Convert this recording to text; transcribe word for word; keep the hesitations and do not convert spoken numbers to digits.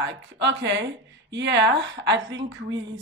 Like, okay, yeah, I think we.